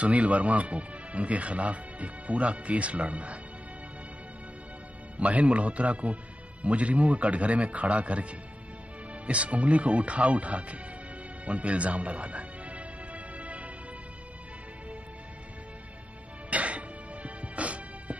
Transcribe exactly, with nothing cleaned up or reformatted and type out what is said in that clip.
सुनील वर्मा को उनके खिलाफ एक पूरा केस लड़ना है। महेंद्र मल्होत्रा को मुजरिमों के कटघरे में खड़ा करके इस उंगली को उठा उठा के उन पे इल्जाम लगाना है।